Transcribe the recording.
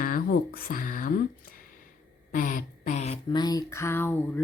63 88ไม่เข้า